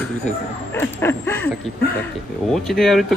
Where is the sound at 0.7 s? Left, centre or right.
Centre.